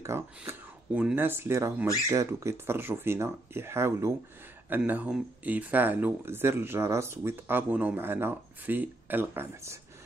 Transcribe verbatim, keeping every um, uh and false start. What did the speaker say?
والناس اللي راهم جداد وكيتفرجوا فينا يحاولوا انهم يفعلوا زر الجرس ويتابونوا معنا في القناة.